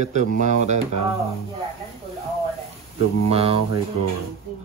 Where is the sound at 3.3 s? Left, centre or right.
Right.